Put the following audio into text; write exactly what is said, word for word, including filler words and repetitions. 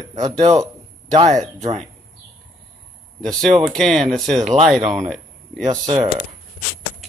Adult diet drink. The silver can that says light on it. Yes, sir.